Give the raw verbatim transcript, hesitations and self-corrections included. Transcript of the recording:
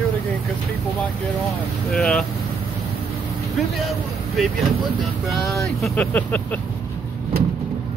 Do it again because people might get on. Yeah. Baby, I want, baby, I want the fries.